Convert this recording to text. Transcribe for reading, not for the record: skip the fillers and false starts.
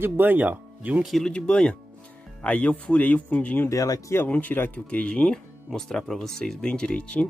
De banha, ó, de 1 quilo de banha. Aí eu furei o fundinho dela aqui, ó. Vamos tirar aqui o queijinho, mostrar pra vocês bem direitinho.